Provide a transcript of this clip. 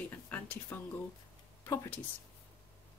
And antifungal properties.